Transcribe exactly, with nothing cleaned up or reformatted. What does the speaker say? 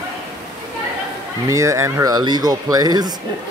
Mia and her illegal plays.